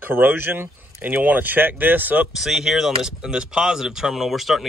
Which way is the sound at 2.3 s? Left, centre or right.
Centre.